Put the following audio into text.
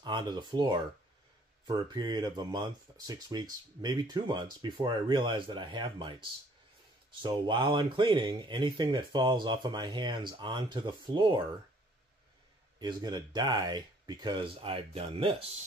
onto the floor for a period of a month, 6 weeks, maybe 2 months before I realize that I have mites. So while I'm cleaning, anything that falls off of my hands onto the floor is going to die because I've done this.